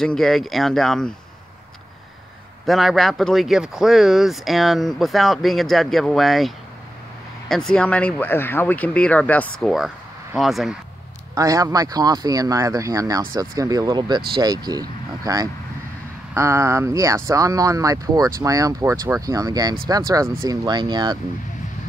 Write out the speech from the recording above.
Gig, and then I rapidly give clues, and without being a dead giveaway, and see how we can beat our best score. Pausing. I have my coffee in my other hand now, so it's going to be a little bit shaky, okay? Yeah, so I'm on my porch, my own porch, working on the game. Spencer hasn't seen Blaine yet, and